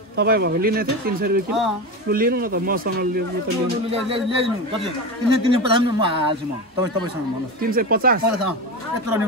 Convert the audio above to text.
तपाईँ भएको लिने थियो 300 रुपियाँ किलो। लु लिनु न त, मसँग लिनु त लिनु। ल्याइदिनु कति? 350 म हाल्छु, म तपाईँसँग भन्नुहोस्। 350। 50 यत्रो।